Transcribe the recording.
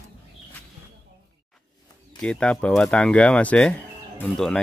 Kita bawa tangga Mas untuk naik.